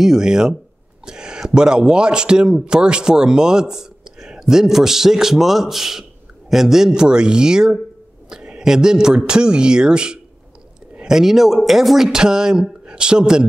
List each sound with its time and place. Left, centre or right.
0.0 s a man's voice: centre